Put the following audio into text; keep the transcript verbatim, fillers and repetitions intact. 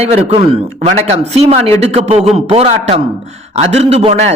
அனைவருக்கும் வணக்கம். சீமான் எடுக்க போகும் போராட்டம், அதிர்ந்து போன.